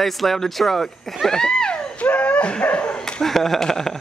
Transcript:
They slammed the trunk.